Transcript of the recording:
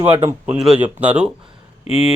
వాటం పుంజులో చెప్తున్నారు. ఈ.